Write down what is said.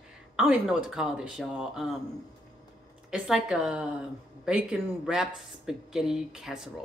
I don't even know what to call this, y'all. It's like a bacon wrapped spaghetti casserole.